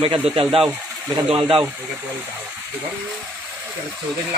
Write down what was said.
Maikadua ti aldaw. Maikadua nga aldaw. Maikadua aldaw. Di ba? Diretso din.